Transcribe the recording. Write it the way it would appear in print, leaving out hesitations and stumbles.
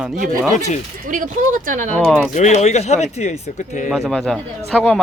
이게 뭐야? 그렇지. 우리가 퍼먹었잖아, 나. 여기가 샤베트에 있어 끝에. 맞아 맞아. 사과.